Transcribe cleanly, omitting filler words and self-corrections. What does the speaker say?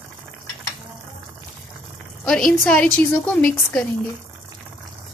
और इन सारी चीज़ों को मिक्स करेंगे।